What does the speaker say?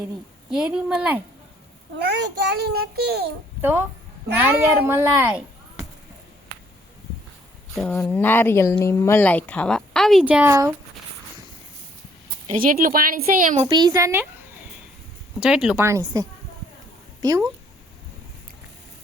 કેરી મલાઈ. નહીં, કેરી નથી. તો નાળિયેર મલાઈ. તો નારિયેલની મલાઈ ખાવા આવી જાઓ. જેટલું પાણી છે એમ હું પી ને. જો એટલું પાણી છે, પીવું.